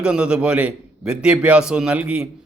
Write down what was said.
നൽകുന്നത് പോലെ വിദ്യാഭ്യാസവും നൽകി.